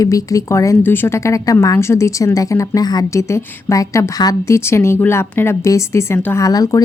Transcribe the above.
বিক্রি করেন। 200 টাকার একটা মাংস দিচ্ছেন দেখেন আপনি হাড্ডিতে, বা একটা ভাত দিচ্ছেন, এগুলো আপনারা বেচতেছেন। তো হালাল করে।